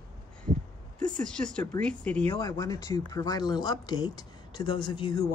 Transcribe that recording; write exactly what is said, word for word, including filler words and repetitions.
This is just a brief video. I wanted to provide a little update to those of you who